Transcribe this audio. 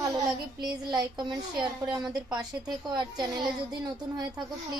ভালো লাগে please like comment share করে আমাদের পাশে থেকো। আর চ্যানেলে যদি নতুন হয়ে থাকো প্লিজ।